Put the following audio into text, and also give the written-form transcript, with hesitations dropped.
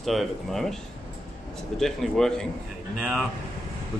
Stove at the moment, so they're definitely working. Okay, now we're